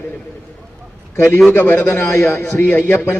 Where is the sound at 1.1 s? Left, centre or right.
Left.